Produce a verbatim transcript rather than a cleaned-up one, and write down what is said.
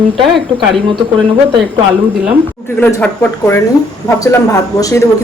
ডিমটা একটু কারি মতো করে নেবো, তাই একটু আলু দিলাম। রুটিগুলো ঝটপট করে নিই। ভাবছিলাম ভাত বসিয়ে দেবো।